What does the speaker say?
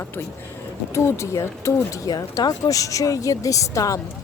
Тут є, тут є, також ще є десь там.